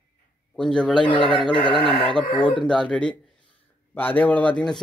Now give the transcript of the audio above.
கொஞ்சம் விலை நிலவரங்கள் இதெல்லாம் நான் மொதல் போட்டிருந்தேன் ஆல்ரெடி. இப்போ அதே போல் பார்த்திங்கன்னா.